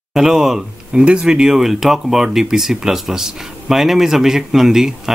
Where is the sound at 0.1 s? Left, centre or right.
Centre.